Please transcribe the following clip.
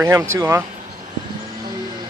For him too, huh?